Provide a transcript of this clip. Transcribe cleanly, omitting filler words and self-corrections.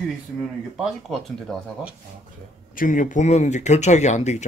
있으면 이게 빠질 것 같은데 나사가? 아, 그래요? 지금 이거 보면 이제 결착이 안 돼 있잖아요.